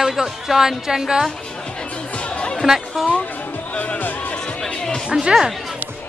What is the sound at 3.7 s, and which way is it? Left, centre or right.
Music, left.